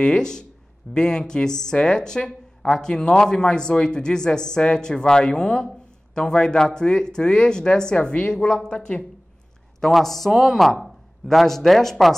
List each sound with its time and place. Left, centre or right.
0.0 s speech: centre
9.8 s speech: centre